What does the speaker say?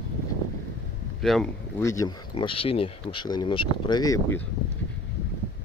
Прям выйдем к машине. Машина немножко правее будет.